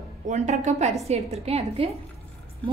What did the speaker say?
1.5 cup அரிசி எடுத்திருக்கேன். அதுக்கு